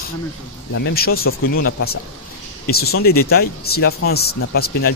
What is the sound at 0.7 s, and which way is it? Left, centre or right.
Speech, left.